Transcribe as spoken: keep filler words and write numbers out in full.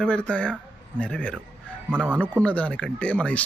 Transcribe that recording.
నెరవేరుతాయా? నెరవేరవు. మనం అనుకున్న దానికంటే మన ఇష్ట.